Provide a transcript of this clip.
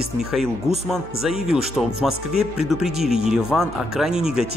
Михаил Гусман заявил, что в Москве предупредили Ереван о крайне негативных